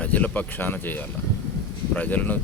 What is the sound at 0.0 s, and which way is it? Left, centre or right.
Speech, centre.